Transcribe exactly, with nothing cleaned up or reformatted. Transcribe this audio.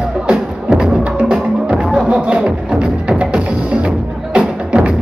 (no speech)